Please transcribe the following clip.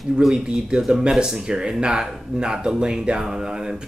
Really the medicine here, and not the laying down and